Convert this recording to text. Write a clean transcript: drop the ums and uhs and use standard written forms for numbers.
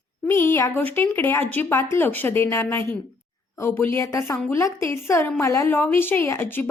मी या गोष्टींकडे अजिबात लक्ष देणार नाही. अबोली आता सांगू लागते, सर, मला लॉ विषयी अजिबात.